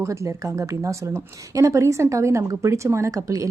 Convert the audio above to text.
சோகத்தில் இருக்காங்க அப்படின்னு தான் சொல்லணும். ஏன்னா இப்போ ரீசெண்டாகவே நமக்கு பிடிச்சமான கப்பல்.